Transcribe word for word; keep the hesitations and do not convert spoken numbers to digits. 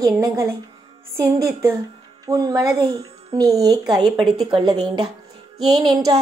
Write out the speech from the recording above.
எண்ணங்களை சிந்தித்து உன் மனதை நீயே காயப்படுத்திக் கொள்ள வேண்டாம். ஏனென்றால்.